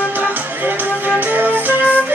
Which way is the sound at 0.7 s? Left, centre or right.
Right.